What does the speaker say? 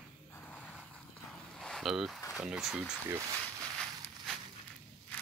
No, got no food for you.